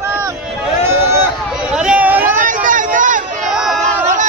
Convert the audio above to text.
अरे।